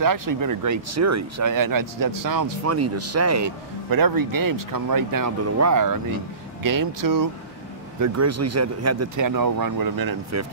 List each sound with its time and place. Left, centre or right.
0.0 s speech: right